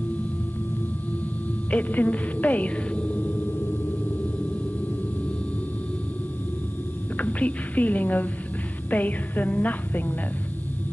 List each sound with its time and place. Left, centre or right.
1.7 s speech: left
7.2 s a woman's voice: left